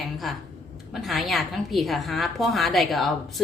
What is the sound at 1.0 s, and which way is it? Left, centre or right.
A woman's voice, centre.